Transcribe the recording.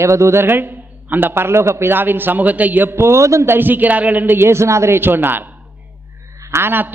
தேவதூதர்கள் அந்த பரலோக பிதாவின் சமூகத்தை எப்போதும் தரிசிக்கிறார்கள் என்று இயேசுநாதரே சொன்னார். ஆனா